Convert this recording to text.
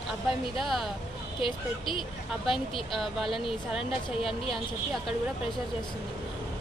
అబ్బాయి మీద కేసు పెట్టి అబ్బాయిని వాళ్ళని సరెండర్ చేయండి అని చెప్పి అక్కడ కూడా ప్రెషర్ చేస్తుంది.